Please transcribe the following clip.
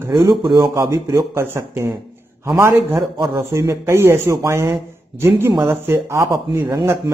घरेलू प्रयोगों का भी प्रयोग कर सकते हैं। हमारे घर और रसोई में कई ऐसे उपाय हैं जिनकी मदद से आप अपनी रंगत में।